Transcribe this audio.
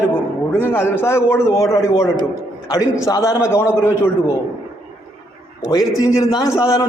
இருக்கும். ஒழுங்குங்க, அது விவசாயம் ஓடுது, ஓடுற அப்படி ஓடட்டும் அப்படின்னு சாதாரணமாக கவனக்குறைவாக சொல்லிட்டு போவோம். ஒயர் தீஞ்சிருந்தாலும் சாதாரண.